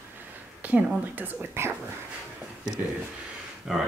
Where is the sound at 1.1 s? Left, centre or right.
Right.